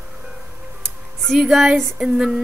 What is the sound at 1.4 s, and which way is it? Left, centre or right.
Speech, centre.